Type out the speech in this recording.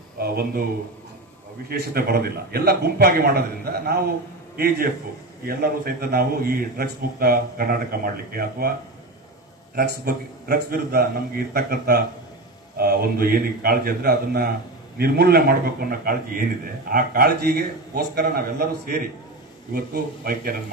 ಒಂದು ವಿಶೇಷತೆ ಬರೋದಿಲ್ಲ. ಎಲ್ಲ ಗುಂಪಾಗಿ ಮಾಡೋದ್ರಿಂದ ನಾವು ಕೆಜಿಎಫ್ ಎಲ್ಲರೂ ಸಹಿತ ನಾವು ಈ ಡ್ರಗ್ಸ್ ಮುಕ್ತ ಕರ್ನಾಟಕ ಮಾಡಲಿಕ್ಕೆ ಅಥವಾ ಡ್ರಗ್ಸ್ ಬಗ್ಗೆ, ಡ್ರಗ್ಸ್ ವಿರುದ್ಧ ನಮ್ಗೆ ಇರ್ತಕ್ಕಂಥ ಒಂದು ಏನಿಗೆ ಕಾಳಜಿ ಅಂದ್ರೆ ಅದನ್ನ ನಿರ್ಮೂಲನೆ ಮಾಡಬೇಕು ಅನ್ನೋ ಕಾಳಜಿ ಏನಿದೆ, ಆ ಕಾಳಜಿಗೆ ಗೋಸ್ಕರ ನಾವೆಲ್ಲರೂ ಸೇರಿ ಇವತ್ತು 5K run.